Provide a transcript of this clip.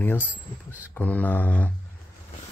Unidos, pues con una.